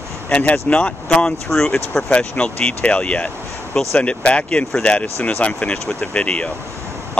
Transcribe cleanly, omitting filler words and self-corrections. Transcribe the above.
and has not gone through its professional detail yet. We'll send it back in for that as soon as I'm finished with the video.